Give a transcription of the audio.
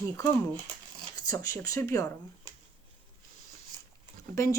Nikomu, w co się przebiorą. Będzie.